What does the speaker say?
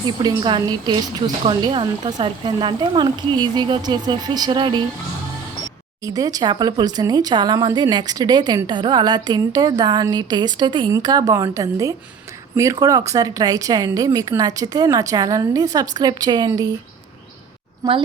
ఇప్పుడు ఇంకా అన్ని టేస్ట్ చూసుకోండి, అంతా సరిపోయిందంటే మనకి ఈజీగా చేసే ఫిష్ రెడీ. ఇదే చేపల పులుసుని చాలామంది నెక్స్ట్ డే తింటారు. అలా తింటే దాని టేస్ట్ అయితే ఇంకా బాగుంటుంది. మీరు కూడా ఒకసారి ట్రై చేయండి. మీకు నచ్చితే నా ఛానల్ని సబ్స్క్రైబ్ చేయండి. మళ్ళీ.